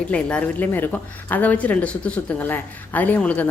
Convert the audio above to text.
வீட்டில் எல்லார் வீட்லேயுமே இருக்கும். அதை வச்சு ரெண்டு சுற்று சுற்றுங்களேன், அதுலேயே உங்களுக்கு அந்த